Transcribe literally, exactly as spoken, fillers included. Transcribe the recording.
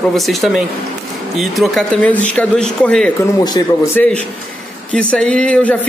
Pra vocês também. E trocar também os indicadores de correia, que eu não mostrei pra vocês. Que isso aí eu já fiz.